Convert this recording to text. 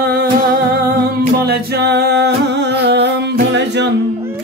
Bolajon, bolajon.